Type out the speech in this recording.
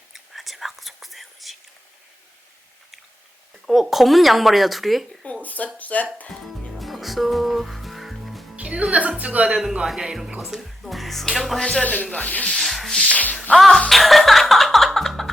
마지막 속세 음식. 어, 검은 양말이야 둘이. 어, 셋. 박수. 흰 눈에서 찍어야 되는 거 아니야, 이런 것은? 이런 거 해줘야 되는 거 아니야? 아!